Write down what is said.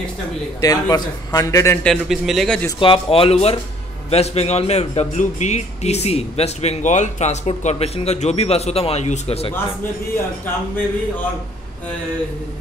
Extra मिलेगा। 10% 110 rupees मिलेगा, जिसको आप ऑल ओवर वेस्ट बंगाल में WBTC West Bengal transport corporation का जो भी बस होता है वहाँ यूज़ कर सकते हैं। बस में भी और ट्राम में भी और।